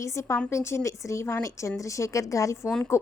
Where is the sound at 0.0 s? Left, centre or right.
Left.